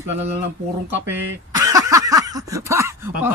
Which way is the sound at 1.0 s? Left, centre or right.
Centre.